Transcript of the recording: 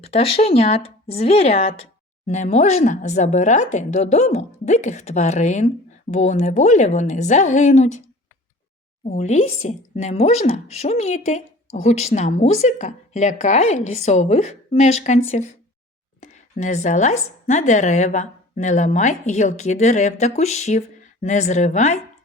Пташенят, звірят. Не можна забирати додому диких тварин, бо у неволі вони загинуть. У лісі не можна шуміти. Гучна музика лякає лісових мешканців. Не залазь на дерева, не ламай гілки дерев та кущів, не зривай.